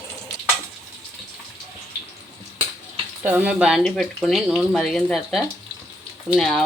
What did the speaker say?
Stove మీద బాండి పెట్టుకుని నూనె మరిగిన తర్వాత కొన్ని.